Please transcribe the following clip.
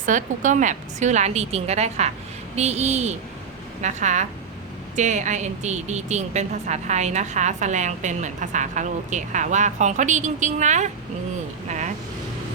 Search Google Map ชื่อร้านดีจริงก็ได้ค่ะ DE นะคะ JING ดีจริงเป็นภาษาไทยนะคะแสลงเป็นเหมือนภาษาคาราโอเกะค่ะ ว่าของเขาดีจริง ๆ นะ นี่นะ